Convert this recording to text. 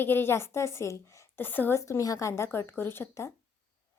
वगैरे जास्त असेल तर सहज तुम्ही हा कांदा कट करू शकता.